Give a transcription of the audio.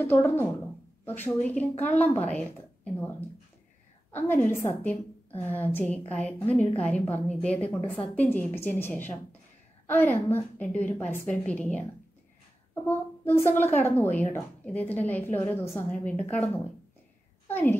തുടർന്നുള്ളൂ, പക്ഷെ ഒരിക്കലും കള്ളം പറയരുത് എന്ന് പറഞ്ഞു. അങ്ങനെ ഒരു സത്യം അങ്ങനെ ഒരു കാര്യം പറഞ്ഞ് ഇദ്ദേഹത്തെ കൊണ്ട് സത്യം ചെയ്യിപ്പിച്ചതിന് ശേഷം അവരന്ന് രണ്ടുപേരും പരസ്പരം പിരിയുകയാണ്. അപ്പോൾ ദിവസങ്ങൾ കടന്നുപോയി കേട്ടോ. ഇദ്ദേഹത്തിന്റെ ലൈഫിൽ ഓരോ ദിവസം അങ്ങനെ വീണ്ടും കടന്നുപോയി. അങ്ങനെ.